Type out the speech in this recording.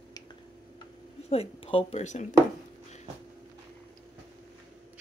It's like pulp or something.